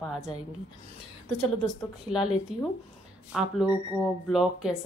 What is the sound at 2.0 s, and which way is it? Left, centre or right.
A woman's voice, centre.